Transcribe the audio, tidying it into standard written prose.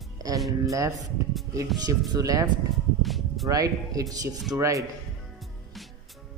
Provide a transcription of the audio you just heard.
And left, it shifts to left, right, it shifts to right.